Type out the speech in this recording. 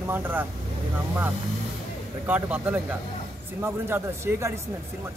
Cinema అంటారా నేను అమ్మ రికార్డు బద్దలు. ఇంకా సినిమా గురించి అర్థం షేక్ ఆడిస్తుందండి సినిమా.